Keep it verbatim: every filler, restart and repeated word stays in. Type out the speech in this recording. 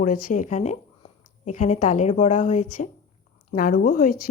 করেছে এখানে। এখানে তালের বড়া হয়েছে, নাড়ুও হয়েছে।